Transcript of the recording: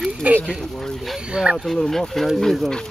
Well, it's a little moth, you know, he's on.